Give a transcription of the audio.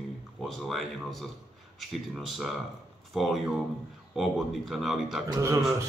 Ozelenjeno, zaštiteno sa folijom, obodni kanali, tako da.